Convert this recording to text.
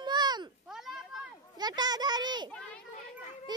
बम। जटाधारी।